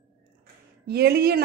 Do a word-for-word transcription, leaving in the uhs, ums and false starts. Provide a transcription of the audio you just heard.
எளிய.